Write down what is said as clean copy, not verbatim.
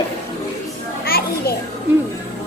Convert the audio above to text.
I eat it.